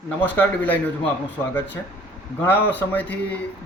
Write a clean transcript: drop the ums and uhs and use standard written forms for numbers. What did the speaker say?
નમસ્કાર, dB live ન્યૂઝમાં આપનું સ્વાગત છે. ઘણા સમયથી.